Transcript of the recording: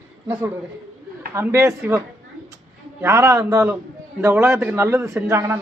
என்ன சொல்கிறது, அன்பே சிவம். யாராக இருந்தாலும் இந்த உலகத்துக்கு நல்லது செஞ்சாங்கன்னா.